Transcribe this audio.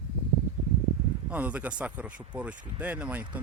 А, ну така сакура, що поруч людей немає, ніхто.